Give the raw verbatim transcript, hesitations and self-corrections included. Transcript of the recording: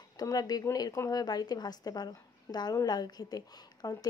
তোমরা বেগুন এরকমভাবে বাড়িতে ভাজতে পারো, দারুণ লাগে খেতে, কারণ।